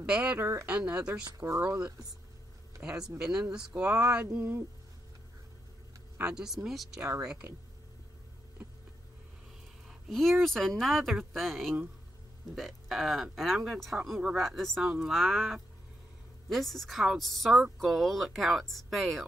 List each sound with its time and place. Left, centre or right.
0.0 s speech: centre
0.4 s speech: right
0.7 s speech: centre
1.4 s speech: right
2.8 s speech: centre
4.4 s speech: right
6.2 s speech: centre
9.8 s a sound: centre
10.4 s speech: centre